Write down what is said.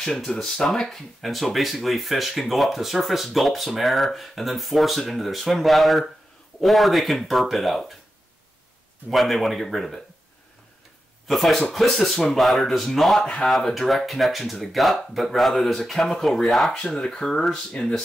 To the stomach, and so basically fish can go up to the surface, gulp some air, and then force it into their swim bladder, or they can burp it out when they want to get rid of it. The Physoclistous swim bladder does not have a direct connection to the gut, but rather there's a chemical reaction that occurs in this